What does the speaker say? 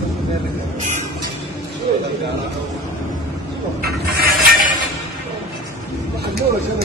(no speech)